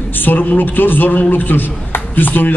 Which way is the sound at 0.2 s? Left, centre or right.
Left.